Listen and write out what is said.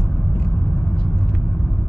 (no speech)